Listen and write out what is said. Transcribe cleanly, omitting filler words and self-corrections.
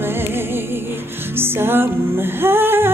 Way somehow.